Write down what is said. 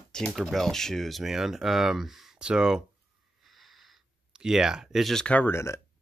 Tinkerbell shoes, man. So yeah, it's just covered in it.